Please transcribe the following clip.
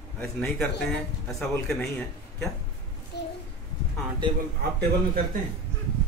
ऐसे नहीं करते हैं ऐसा बोल के नहीं है क्या? हाँ टेबल, आप टेबल में करते हैं?